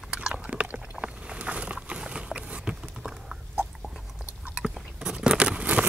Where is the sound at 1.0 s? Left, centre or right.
Centre.